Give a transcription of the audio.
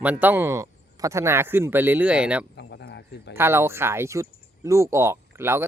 มันต้องพัฒนาขึ้นไปเรื่อยๆนะครับ ต้องพัฒนาขึ้นไป ถ้าเราขายชุดลูกออกเราก็